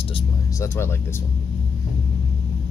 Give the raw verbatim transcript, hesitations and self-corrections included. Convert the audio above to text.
Display. So that's why I like this one.